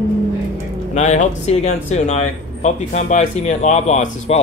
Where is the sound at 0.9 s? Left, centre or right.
Left.